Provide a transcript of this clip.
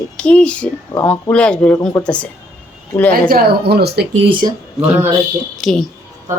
কি আমার কুলে আসবে এরকম করতেছে, কুলে আসবে। কি হয়েছে ঘটনা? কি?